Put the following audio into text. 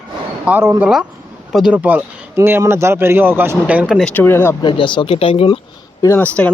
610 రూపాయలు. ఇంకా ఏమైనా ధర పెరిగే అవకాశం ఉంటే కనుక నెక్స్ట్ వీడియో అనేది అప్డేట్ చేస్తాను. Okay, thank you. Video నచ్చితే కనుక.